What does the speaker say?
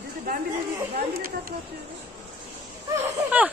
Ben bile takla atıyorum.